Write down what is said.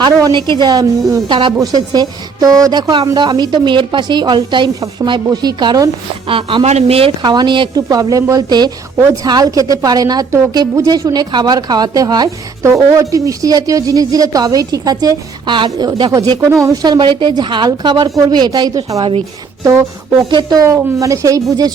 আরও অনেকে তারা বসেছে। তো দেখো আমি তো মেয়ের পাশেই অল টাইম সবসময় বসি, কারণ আমার মেয়ের খাওয়া নিয়ে একটু প্রবলেম বলতে ও ঝাল খেতে পারে না, তো ওকে বুঝে শুনে খাবার খাওয়াতে হয়। তো ও একটু মিষ্টি জাতীয় জিনিস দিলে তবেই ঠিক আছে। আর দেখো যে কোনো অনুষ্ঠান বাড়িতে ঝাল খাবার করবে এটাই তো স্বাভাবিক, তো ওকে তো মানে সেই বুঝে।